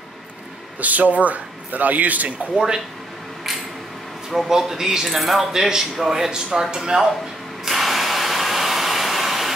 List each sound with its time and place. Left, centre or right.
0.7 s a man's voice: right
2.5 s speech: centre
4.5 s speech: centre
5.1 s speech: centre
5.5 s speech: centre
7.6 s a sound: centre